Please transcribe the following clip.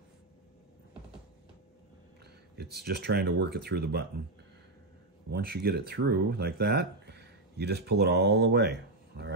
It's just trying to work it through the button. Once you get it through like that, you just pull it all the way.